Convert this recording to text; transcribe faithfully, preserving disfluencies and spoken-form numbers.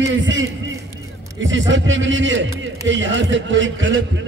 इसी इसी शर्त पे मिली हुई है कि यहाँ से कोई गलत।